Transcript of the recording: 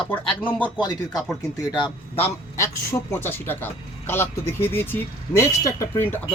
কাপড় এক নম্বর কোয়ালিটির কাপড় কিন্তু এটা, দাম 185 টাকা। কালার তো দেখিয়ে দিয়েছি। নেক্সট একটা প্রিন্ট।